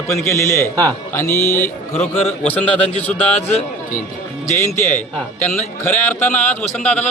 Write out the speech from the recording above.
अर्पण केलेली आहे. आणि खरोखर वसंतदादांची सुद्धा आज जयंती आहे. त्यांना खऱ्या अर्थानं आज वसंतदादाला.